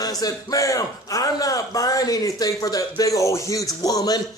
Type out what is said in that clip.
I said, ma'am, I'm not buying anything for that big old huge woman.